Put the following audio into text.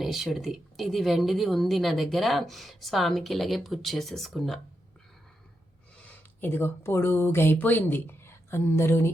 గణేశుడిది. ఇది వెండిది ఉంది నా దగ్గర, స్వామికి ఇలాగే పూజ చేసేసుకున్నా. ఇదిగో పొడుగైపోయింది అందరూని.